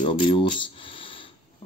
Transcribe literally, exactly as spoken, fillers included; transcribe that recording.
Abuse.